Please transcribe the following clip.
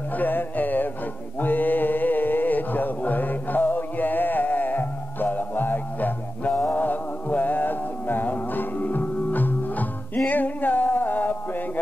And every which way, oh yeah. But I'm like that Northwest Mountie. You know I bring.